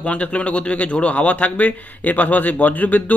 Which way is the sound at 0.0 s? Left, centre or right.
Left.